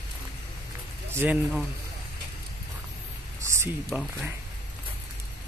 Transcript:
Xenon si bao rẻ.